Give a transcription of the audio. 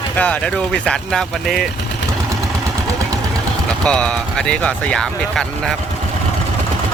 เดี๋ยวดูพิสันนะครับวันนี้ แล้วก็อันนี้ก็สยามอีกคันนะครับ